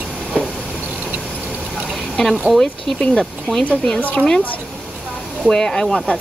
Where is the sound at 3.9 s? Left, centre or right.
Left.